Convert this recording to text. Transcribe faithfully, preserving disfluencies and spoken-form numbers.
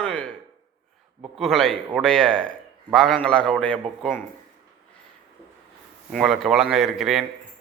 புக்குகளை உடைய பாகங்களாக உடைய புக்கும் உங்களுக்கு வழங்க இருக்கிறேன்.